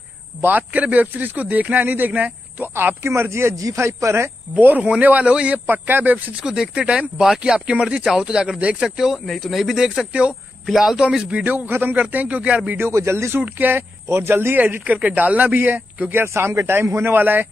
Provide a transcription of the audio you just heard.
बात करें web series को देखना है नहीं देखना है तो आपकी मर्जी है, ZEE5 पर है। बोर होने वाले हो ये पक्का है वेब सीरीज को देखते टाइम। बाकी आपकी मर्जी, चाहो तो जाकर देख सकते हो, नहीं तो नहीं भी देख सकते हो। फिलहाल तो हम इस वीडियो को खत्म करते हैं क्योंकि यार वीडियो को जल्दी शूट किया है और जल्दी एडिट करके डालना भी है क्योंकि यार शाम का टाइम होने वाला है।